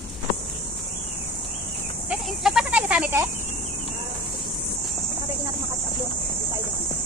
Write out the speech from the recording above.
Lagpas na tayo sa summit, eh? Pwede natin makatch up doon.